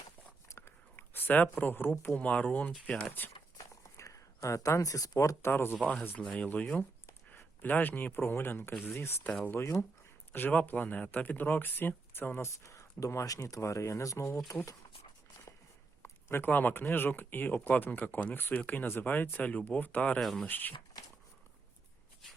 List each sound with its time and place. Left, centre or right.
0.4 s biting: left
0.9 s speech: left
3.6 s a sound: left
5.5 s speech: left
6.1 s speech: centre; by 9.7 s left
10.3 s speech: left
12.4 s speech: left
14.3 s speech: left
16.0 s speech: left
20.1 s speech: centre
20.5 s speech: left